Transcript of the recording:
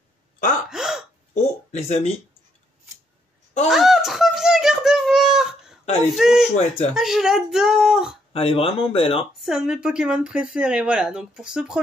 Ah! Oh, les amis. Oh, ah, trop bien, Gardevoir! Elle est trop chouette. Ah, je l'adore. Elle est vraiment belle, hein. C'est un de mes Pokémon préférés. Voilà, donc pour ce premier.